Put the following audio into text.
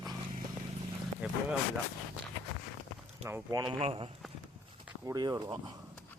எப்பயுமே அப்படிதான், நம்ம போனோம்னா கூடயே வருவான்.